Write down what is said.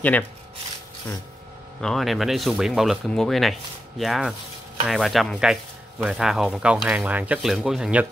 Nha anh em. Ừ. Đó, anh em đánh su biển bạo lực thì mua cái này giá 200-300 cây, về tha hồ mà câu, hàng và hàng chất lượng của hàng Nhật.